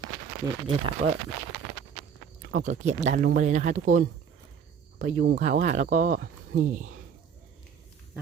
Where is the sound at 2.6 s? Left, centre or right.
Right.